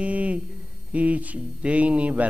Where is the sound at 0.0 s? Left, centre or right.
Right.